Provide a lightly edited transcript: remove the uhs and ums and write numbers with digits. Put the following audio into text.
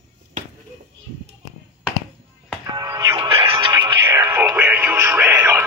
You best be careful where you tread on.